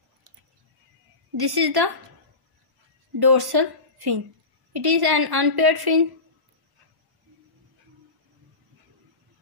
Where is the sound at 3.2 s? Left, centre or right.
Right.